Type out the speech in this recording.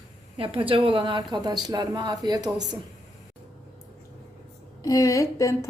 Yapacak olan arkadaşlarıma afiyet olsun. Evet, ben